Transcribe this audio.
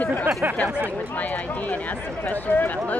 Dropping counseling with my ID and ask some questions about.